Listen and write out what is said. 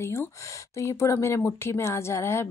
रही हूँ तो ये पूरा मेरे मुट्ठी में आ जा रहा है।